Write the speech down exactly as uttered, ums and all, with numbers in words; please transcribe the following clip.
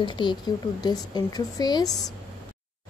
Will take you to this interface.